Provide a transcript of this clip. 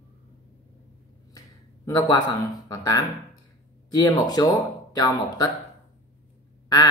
Chúng ta qua phần 8. Chia một số cho một tích. A.